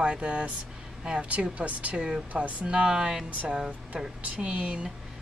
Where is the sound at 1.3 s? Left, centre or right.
Right.